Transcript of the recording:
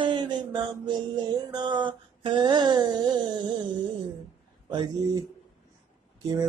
ना मिलना है। भाई जी किवें?